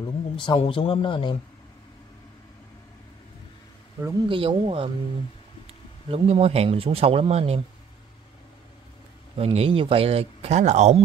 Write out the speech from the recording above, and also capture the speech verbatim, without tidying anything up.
Lún cũng sâu xuống lắm đó anh em. Lún cái dấu, lún cái mối hàng mình xuống sâu lắm á anh em. Mình nghĩ như vậy là khá là ổn.